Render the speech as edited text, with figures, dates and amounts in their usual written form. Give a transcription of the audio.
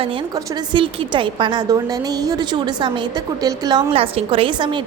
ബനിയൻ കുറച്ചുകൂടി സിൽക്കി ടൈപ്പാണ്. അതുകൊണ്ട് തന്നെ ഈ ഒരു ചൂട് സമയത്ത് കുട്ടികൾക്ക് ലോങ് ലാസ്റ്റിങ്, കുറേ സമയം.